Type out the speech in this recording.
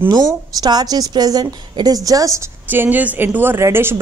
No starch is present, it is just changes into a reddish.